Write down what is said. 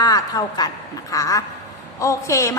าเท่ากันนะคะ โอเค